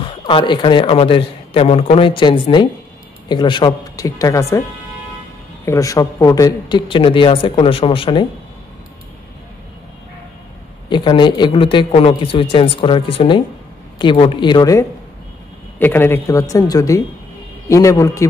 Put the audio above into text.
আর এখানে আমাদের তেমন কোনোই চেঞ্জ নেই, এগুলো সব ঠিকঠাক আছে, এগুলো সব পোর্টে টিক চিহ্ন দিয়ে আছে, কোনো সমস্যা নেই। এখানে এগুলোতে কোনো কিছু চেঞ্জ করার কিছু নেই। কিবোর্ড ইরোরে এখানে দেখতে পাচ্ছেন যদি ইনেবল।